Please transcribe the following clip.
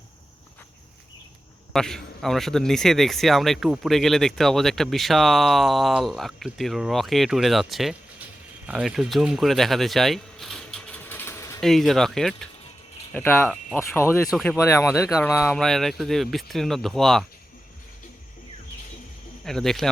আমরা শুধু নিচে দেখছি, আমরা একটু উপরে গেলে দেখতে পাবো যে একটা বিশাল আকৃতির রকেট উড়ে যাচ্ছে। আমি একটু জুম করে দেখাতে চাই। এই যে রকেট, এটা সহজেই চোখে পড়ে আমাদের, কারণ আমরা এর একটু যে বিস্তীর্ণ ধোঁয়া, এটা দেখলে।